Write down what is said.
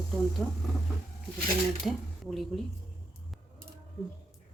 ফুটন্ত দুধের মধ্যে গুলি গুলি।